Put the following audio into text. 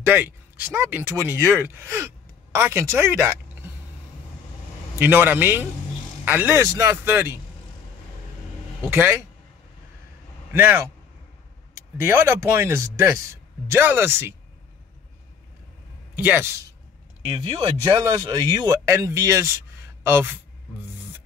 Day. It's not been 20 years. I can tell you that. You know what I mean? At least not 30. Okay? Now, the other point is this: jealousy. Yes, if you are jealous or you are envious of